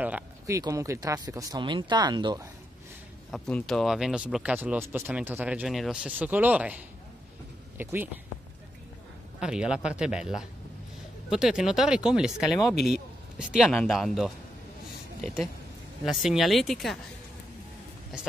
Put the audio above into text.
Allora, qui comunque il traffico sta aumentando, appunto avendo sbloccato lo spostamento tra regioni dello stesso colore. E qui arriva la parte bella. Potrete notare come le scale mobili stiano andando. Vedete? La segnaletica è stata